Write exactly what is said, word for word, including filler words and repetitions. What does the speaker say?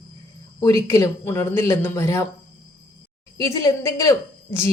ഒരിക്കലും ഉണർന്നില്ലെന്നും വരാം. ഇതിലെന്തെങ്കിലും.